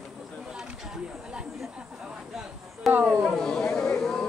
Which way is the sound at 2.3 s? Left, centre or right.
Centre.